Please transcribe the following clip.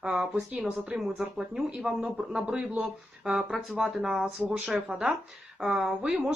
постійно затримують зарплатню і вам набридло працювати на свого шефа, да, ви можете.